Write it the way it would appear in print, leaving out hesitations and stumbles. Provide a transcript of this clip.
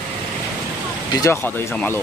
比较好的一条马路。